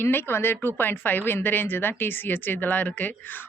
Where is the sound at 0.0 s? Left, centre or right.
Left.